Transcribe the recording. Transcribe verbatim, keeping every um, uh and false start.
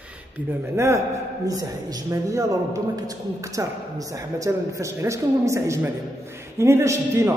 بما معناه مساحة اجمالية لربما كتكون أكثر مساحة. مثلا فاش علاش كنقول مساحة اجمالية؟ يعني الا شدينا.